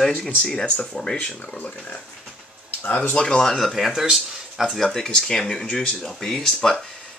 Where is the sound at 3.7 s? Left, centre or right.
Centre.